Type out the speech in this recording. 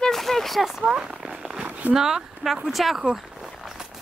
Twoje krzesło? No, rachu ciachu.